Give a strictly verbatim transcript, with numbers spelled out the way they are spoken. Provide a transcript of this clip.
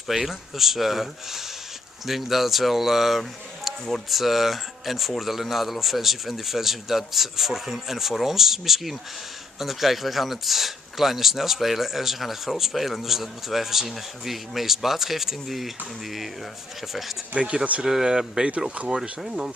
Spelen. Dus uh, ik denk dat het wel uh, wordt uh, en voordeel en nadeel offensief en defensief dat voor hun en voor ons misschien. Want dan kijk, we gaan het klein en snel spelen en ze gaan het groot spelen. Dus dat moeten wij even zien wie het meest baat geeft in die, in die uh, gevecht. Denk je dat ze er beter op geworden zijn dan?